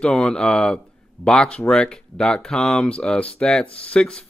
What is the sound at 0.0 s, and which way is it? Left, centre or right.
Speech, left.